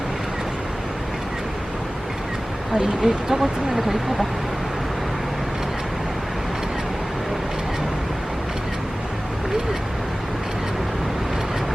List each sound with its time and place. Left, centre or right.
3.0 s speech: centre
3.8 s speech: centre